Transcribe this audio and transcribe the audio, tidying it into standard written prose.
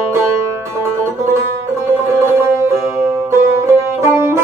(no speech)